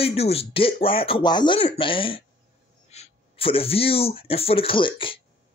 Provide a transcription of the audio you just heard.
They do is dick ride Kawhi Leonard, man. For the view and for the click.